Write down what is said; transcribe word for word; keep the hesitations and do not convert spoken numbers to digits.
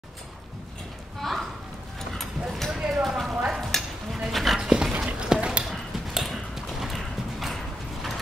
Hein? Vas-y, au galop à main droite. À mon avis, il y a un truc.